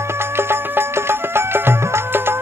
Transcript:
(no speech)